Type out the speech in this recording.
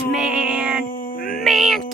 Man.